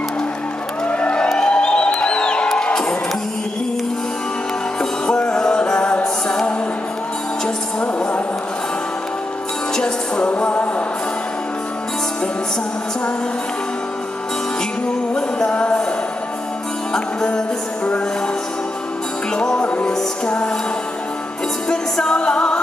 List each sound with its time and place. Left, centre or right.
0.8 s vehicle: left
1.3 s music: centre
5.0 s music: centre
9.8 s music: centre
15.1 s jingle bell: centre
16.9 s music: centre
19.3 s music: centre
21.6 s music: centre